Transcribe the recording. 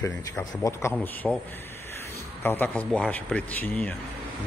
Diferente, cara. Você bota o carro no sol, o carro tá com as borrachas pretinhas.